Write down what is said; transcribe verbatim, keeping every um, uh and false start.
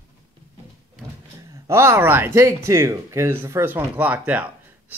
All right, take two, because the first one clocked out.